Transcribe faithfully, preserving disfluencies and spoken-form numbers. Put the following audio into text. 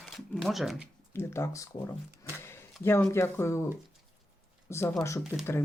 Може, не так скоро. Я вам дякую за вашу підтримку.